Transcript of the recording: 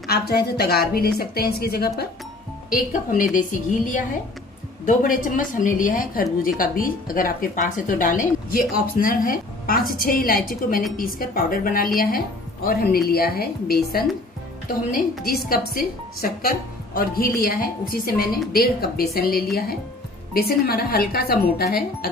आप चाहें तो तगार भी ले सकते हैं इसकी जगह पर। 1 कप हमने देसी घी लिया है। 2 बड़े चम्मच हमने लिया है खरबूजे का बीज, अगर आपके पास है तो डालें, ये ऑप्शनल है। 5 से 6 इलायची को मैंने पीसकर पाउडर बना लिया है। और हमने लिया है बेसन। तो हमने जिस कप से शक्कर और घी लिया है उसी से मैंने 1.5 कप बेसन ले लिया है। बेसन हमारा हल्का सा मोटा है।